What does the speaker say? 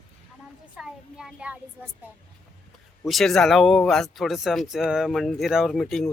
आणि आमचे साहेबनी आणले 2:30 वाजता. उशीर झाला हो आज थोडंसं, आमचं मंदिरावर मिटिंग.